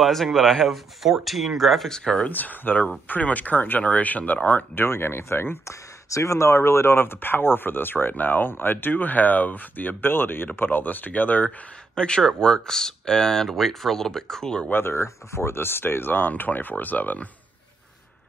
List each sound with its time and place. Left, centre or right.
0.0 s speech: centre
2.3 s speech: left
4.7 s speech: left
5.7 s speech: left
11.9 s speech: centre
14.7 s speech: left